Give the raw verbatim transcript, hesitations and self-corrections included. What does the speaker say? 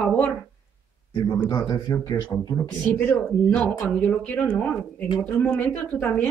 Favor. El momento de atención que es cuando tú lo quieras. Sí, pero no, cuando yo lo quiero, no. En otros momentos tú también.